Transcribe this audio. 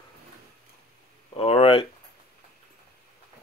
All right.